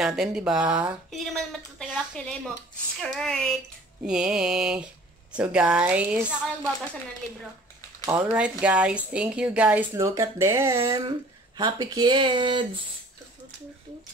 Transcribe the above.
Natin, di ba? Hindi naman matatagal ang kilay mo. Skirt! Yeah. So, guys. Ako nagbabasa ng libro. Alright, guys. Thank you, guys. Look at them. Happy kids.